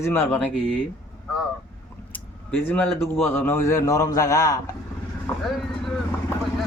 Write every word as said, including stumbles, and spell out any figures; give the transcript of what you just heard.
বেজি মারবা নাকি? বেজি মারলে দুঃখ পাওয়া যাবে না, ওই যে নরম জায়গা।